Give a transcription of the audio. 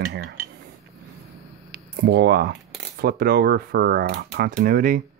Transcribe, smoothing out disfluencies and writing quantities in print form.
In here. We'll flip it over for continuity.